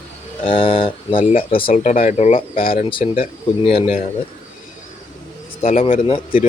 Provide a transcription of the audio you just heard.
നല്ല റിസൾട്ടഡ് ആയിട്ടുള്ള പാരൻസിന്റെ കുഞ്ഞ് തന്നെയാണ്. സ്ഥലം വരുന്ന.